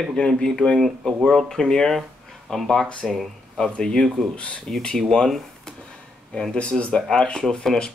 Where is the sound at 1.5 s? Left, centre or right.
Centre.